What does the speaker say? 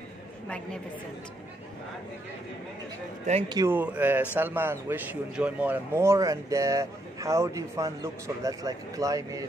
Magnificent. Thank you, Salma, and wish you enjoy more and more. And how do you find Luxor? That's like climate.